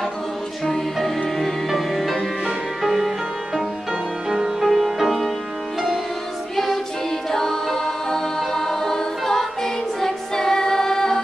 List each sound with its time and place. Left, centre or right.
0.9 s music: centre
4.3 s music: centre
4.6 s music: centre
6.5 s music: centre
7.2 s a capella: centre